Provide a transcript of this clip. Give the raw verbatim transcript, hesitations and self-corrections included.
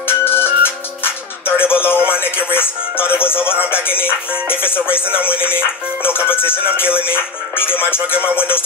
thirty below on my neck and wrist. Thought it was over, I'm back in it. If it's a race, then I'm winning it. No competition, I'm killing it. Beating my trunk and my windows.